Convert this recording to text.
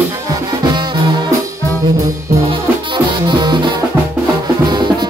(no speech)